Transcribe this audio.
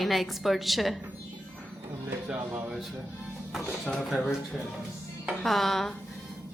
એના એક્સપર્ટ છે. અમને ચા ભાવે છે, ચા ફેવરેટ છે. હા.